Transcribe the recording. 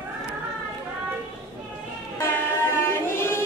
(no speech)